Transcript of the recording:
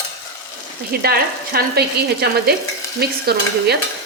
ही डाळ छानपैकी ह्याच्यामध्ये मिक्स करून घेऊयात.